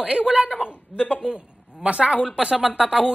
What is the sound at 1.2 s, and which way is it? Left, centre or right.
A woman's voice, right.